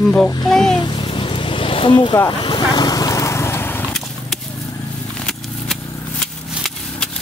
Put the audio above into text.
Mbok. Kamu kak.